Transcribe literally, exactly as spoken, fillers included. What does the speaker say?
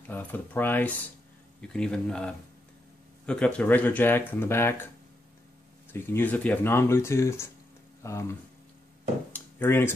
Uh, for the price. You can even uh, hook it up to a regular jack on the back, so you can use it if you have non-Bluetooth. Um, Aryonix.